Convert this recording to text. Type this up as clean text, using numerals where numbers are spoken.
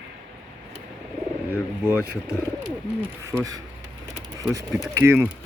Як бачите. Ну, щось підкину.